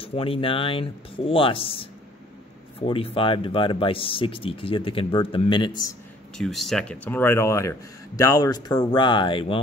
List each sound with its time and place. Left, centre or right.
0.0 s speech: left
6.3 s speech: centre; by 9.6 s left